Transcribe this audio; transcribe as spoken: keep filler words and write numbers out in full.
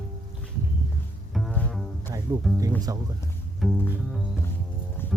ถ่ายรูปไดโนเสาร์ก่อน